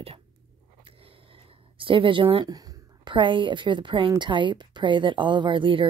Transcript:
Stay vigilant. Pray if you're the praying type. Pray that all of our leaders